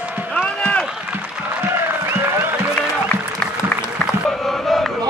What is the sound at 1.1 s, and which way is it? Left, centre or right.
Applause, right.